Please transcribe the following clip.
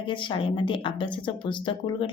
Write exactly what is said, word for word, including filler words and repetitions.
लगेच शाळेमध्ये अभ्यासाचं पुस्तक उलगडलं.